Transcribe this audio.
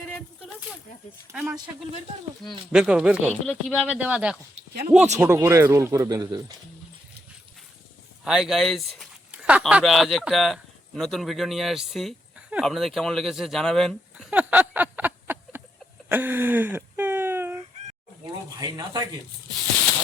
আমি মাছ শাকগুলো বের করবো। বের করো, বের করো। এইগুলো কিভাবে দেওয়া দেখো। ও ছোট করে রোল করে বেঁধে দেবে। হাই গাইজ, আমরা আজ একটা নতুন ভিডিও নিয়ে আসছি, আপনাদের কেমন লেগেছে জানাবেন। বড় ভাই না থাকে।